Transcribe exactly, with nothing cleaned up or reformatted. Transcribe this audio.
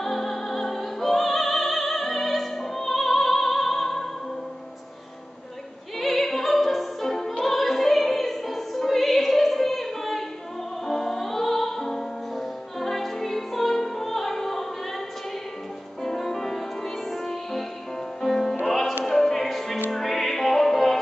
Lovers want. The game of just supposing is the sweetest game I know. Our dreams are more romantic than the world we see. But the things we dream of.